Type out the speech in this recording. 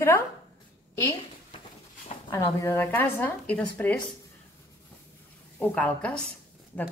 I en el vidre de casa i després ho calques.